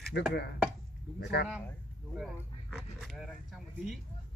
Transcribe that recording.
Đức nữa. Đúng số 5. Đúng rồi. Về đằng trong một tí.